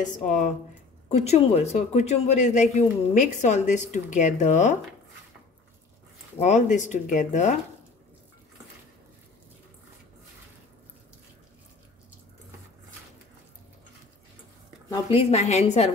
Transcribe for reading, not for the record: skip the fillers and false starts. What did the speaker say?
Or kuchumbur. So kuchumbur is like you mix all this together, all this together. Now please, my hands are